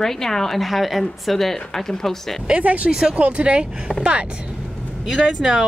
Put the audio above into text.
Right now and so that I can post it. It's actually so cold today, but you guys know